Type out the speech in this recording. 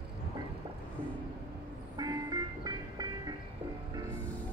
(no speech)